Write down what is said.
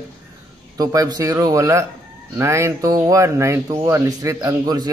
250 wala. 921, 921 straight angle.